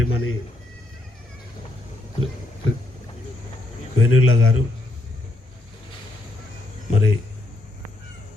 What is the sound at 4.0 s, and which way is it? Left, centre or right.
Speech, left.